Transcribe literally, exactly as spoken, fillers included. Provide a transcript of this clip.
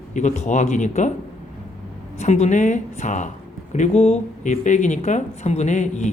이거 더하기니까 삼분의 사, 그리고 이 빼기니까 삼분의 이.